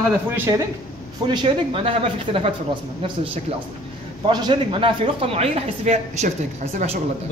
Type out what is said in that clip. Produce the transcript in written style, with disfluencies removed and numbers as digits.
هذا fully shading. Fully shading معناها ما في اختلافات في الرسمة، نفس الشكل أصلا. Partial shading معناها في نقطة معينة حيصير فيها shifting، حيصير فيها شغل.